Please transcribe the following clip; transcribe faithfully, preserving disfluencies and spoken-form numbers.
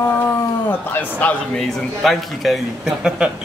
That is, that is amazing. Thank you, Kenny.